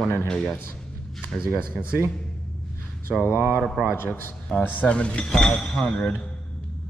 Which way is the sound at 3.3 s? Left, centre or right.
Right.